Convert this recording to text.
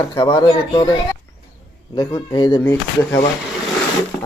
খাবারের ভিতরে দেখুন, এই যে মিক্স খাবার।